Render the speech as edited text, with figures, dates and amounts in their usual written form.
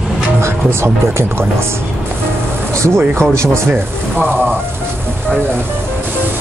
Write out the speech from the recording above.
これ300円とかあります。すごいいい香りしますね。ああ、ありがとうございます。